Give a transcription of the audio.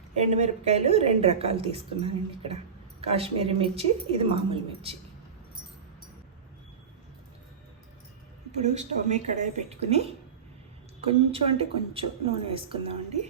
ఎండుమిరపకాయలు 2 రకాలు తీసుకున్నానండి ఇక్కడ. కాశ్మీరీ మిర్చి, ఇది మామూలు మిర్చి. ఇప్పుడు స్టవ్ మీద కడాయి పెట్టుకుని కొంచెం అంటే కొంచెం నూనె వేసుకుందామండి.